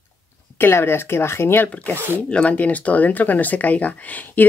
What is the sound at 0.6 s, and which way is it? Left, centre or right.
Speech, left.